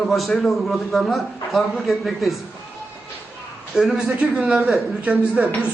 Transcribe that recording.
Başarıyla uyguladıklarına tanıklık etmekteyiz. Önümüzdeki günlerde ülkemizde bir